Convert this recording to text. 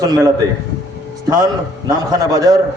মেলাতে। স্থান নামখানা বাজার।